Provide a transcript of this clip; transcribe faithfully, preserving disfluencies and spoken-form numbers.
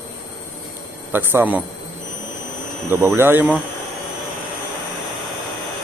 Так само додаємо.